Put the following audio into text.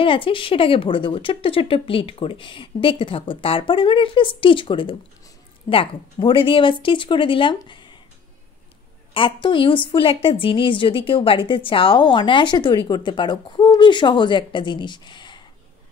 আছে সেটাকে ভরে দেবো ছোট্ট ছোট্ট প্লিট করে, দেখতে থাকো। তারপর এবার একটা স্টিচ করে দেবো। দেখো ভরে দিয়ে এবার স্টিচ করে দিলাম। এত ইউজফুল একটা জিনিস, যদি কেউ বাড়িতে চাও অনায়াসে তৈরি করতে পারো, খুবই সহজ একটা জিনিস।